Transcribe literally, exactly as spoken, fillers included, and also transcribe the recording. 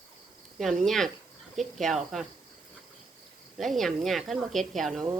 ยำยากคิดแขวค่ะ และยำยากขั้นบ่เข็ดแขวเนาะ.